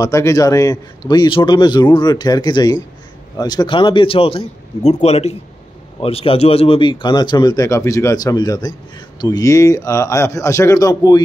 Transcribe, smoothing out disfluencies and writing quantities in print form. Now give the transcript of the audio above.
माता के जा रहे हैं तो भाई इस होटल में ज़रूर ठहर के जाइए। इसका खाना भी अच्छा होता है, गुड क्वालिटी, और इसके आजू बाजू में भी खाना अच्छा मिलता है, काफ़ी जगह अच्छा मिल जाता है। तो ये आशा करता हूँ आपको।